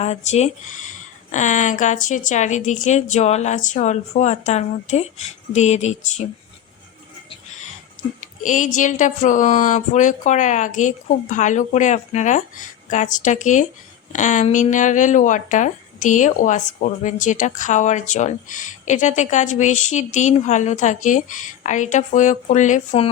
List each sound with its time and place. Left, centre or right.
0.0 s speech: left
8.2 s speech: left